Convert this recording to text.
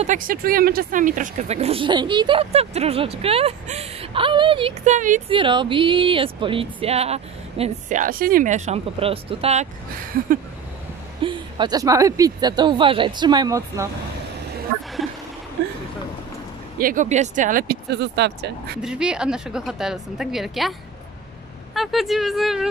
Tak się czujemy czasami troszkę zagrożeni, tak troszeczkę, ale nikt tam nic nie robi, jest policja, więc ja się nie mieszam po prostu, tak? Chociaż mamy pizzę, to uważaj, trzymaj mocno. Jego bierzcie, ale pizzę zostawcie. Drzwi od naszego hotelu są tak wielkie, a wchodzimy sobie.